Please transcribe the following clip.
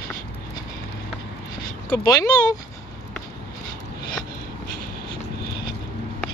Good boy, Mo.